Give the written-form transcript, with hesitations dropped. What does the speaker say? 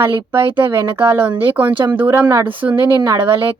మా లిప్ అయితే వెనకాల ఉంది, కొంచెం దూరం నడుస్తుంది, నేను నడవలేక.